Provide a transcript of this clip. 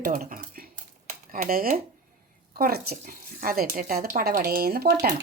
ഇട്ട് കൊടുക്കണം. കടുക് കുറച്ച് അതിട്ടിട്ട് അത് പടപടേന്ന് പൊട്ടണം.